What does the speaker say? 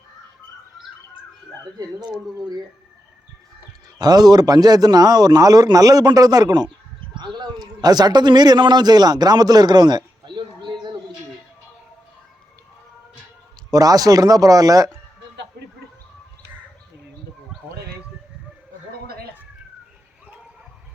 அடைச்சி என்னதான் கொண்டு போகிறீங்க? அதாவது ஒரு பஞ்சாயத்துனா ஒரு 4 பேருக்கு நல்லது பண்ணுறது தான் இருக்கணும். நாங்களாம் அது சட்டத்தை மீறி என்ன வேணாலும் செய்யலாம் கிராமத்தில் இருக்கிறவங்க. பள்ளிக்கூட பிள்ளைகள் தானே குடிக்குது. ஒரு ஹாஸ்டல் இருந்தால் பரவாயில்ல. இந்த கோடை வேஸ்ட். போட போட கையில.